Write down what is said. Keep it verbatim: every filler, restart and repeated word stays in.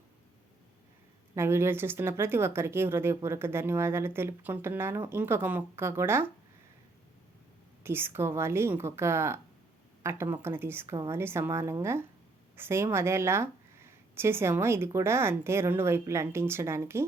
నా వీడియోలు చూస్తున్న ప్రతి ఒక్కరికి హృదయపూర్వక ధన్యవాదాలు తెలుపుకుంటున్నాను. ఇంకొక ముక్క కూడా తీసుకోవాలి, ఇంకొక అట్ట ముక్కను తీసుకోవాలి సమానంగా. సేమ్ అదేలా చేసామో ఇది కూడా అంతే, రెండు వైపులు అంటించడానికి.